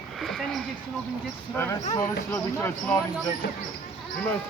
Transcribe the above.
Sen ineceksin, o binecek sırayla. Evet, sonra sıradaki Ersin abi inecek. Değil mi?